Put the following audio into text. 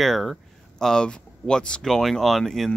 Of what's going on in